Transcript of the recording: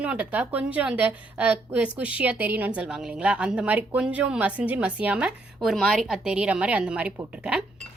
கொஞ்சம் அந்த ஸ்குஷியாக தெரியணும்னு சொல்லுவாங்க இல்லைங்களா, அந்த மாதிரி கொஞ்சம் மசிஞ்சு மசியாமல் ஒரு மாதிரி அது தெரிகிற மாதிரி அந்த மாதிரி போட்டிருக்கேன்.